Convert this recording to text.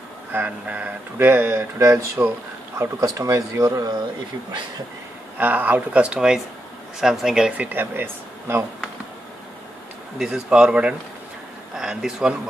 And today I'll show how to customize your how to customize Samsung Galaxy Tab S. Now this is power button, and this one.